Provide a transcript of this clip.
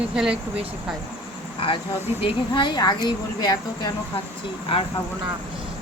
খেলে একটু বেশি খায়, আর যদি দেখে খাই আগেই বলবে এত কেন খাচ্ছি, আর খাবো না।